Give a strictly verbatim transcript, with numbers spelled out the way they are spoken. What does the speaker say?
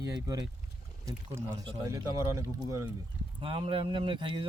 এই পরে হেল্প করবো। আচ্ছা, তাইলে তো আমার অনেক উপকার হইবে। হ্যাঁ, আমরা এমনি এমনি খাইয়ে।